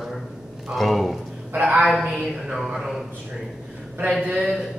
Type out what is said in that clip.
Oh. But I mean, no, I don't stream. But I did.